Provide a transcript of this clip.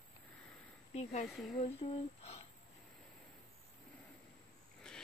Because he was doing.